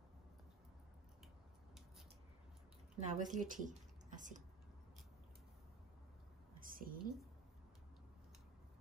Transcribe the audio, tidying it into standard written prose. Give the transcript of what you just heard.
Now with your teeth. Así. Así.